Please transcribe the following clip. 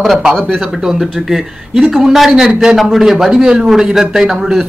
பரபரப்பாக பேசப்பட்டு வந்துட்டு இருக்கு. இதுக்கு முன்னாடி நடித்த நம்மளுடைய வடிவேலுவோட இடத்தை நம்மளுடைய